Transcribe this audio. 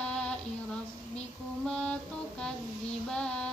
Rabbikuma tukadziban?